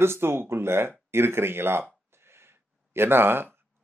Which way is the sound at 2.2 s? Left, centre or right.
Right.